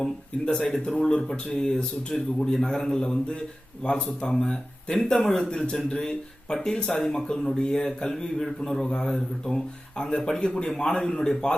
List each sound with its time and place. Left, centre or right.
0.5 s a man's voice: centre; by 4.0 s left
4.2 s a man's voice: centre